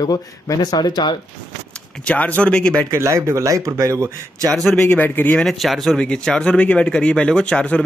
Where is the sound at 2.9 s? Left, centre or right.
Right.